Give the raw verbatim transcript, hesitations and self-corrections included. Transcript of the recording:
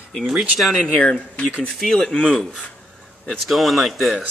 You can reach down in here and you can feel it move. It's going like this.